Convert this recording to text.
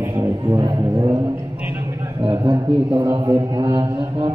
ไปทั่วถึง ท่านที่กำลังเดินทางนะครับ